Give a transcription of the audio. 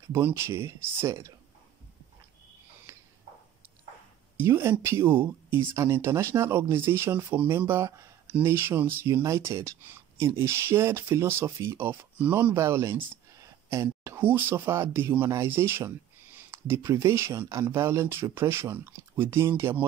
Bontche said. UNPO is an international organization for member nations united in a shared philosophy of non-violence and who suffer dehumanization, deprivation and violent repression within their